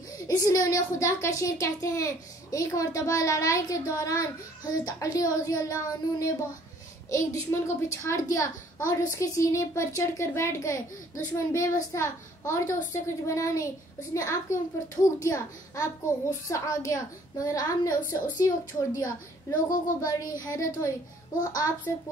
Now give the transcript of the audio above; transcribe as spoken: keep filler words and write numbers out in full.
इसलिए उन्हें खुदा का शेर कहते हैं। एक मर्तबा लड़ाई के दौरान हज़रत अली रज़ी अल्लाह अन्हु ने एक दुश्मन को पिछाड़ दिया और उसके सीने पर चढ़कर बैठ गए। दुश्मन बेबस था और तो उससे कुछ बना नहीं। उसने आपके ऊपर थूक दिया। आपको गुस्सा आ गया, मगर आपने उसे उसी वक्त छोड़ दिया। लोगों को बड़ी हैरत हुई। वह आपसे।